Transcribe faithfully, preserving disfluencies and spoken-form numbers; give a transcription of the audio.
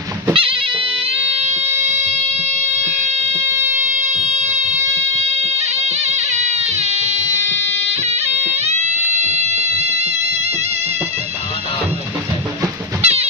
(no speech)